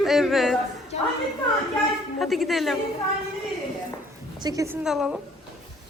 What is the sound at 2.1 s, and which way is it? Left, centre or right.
Speech, centre.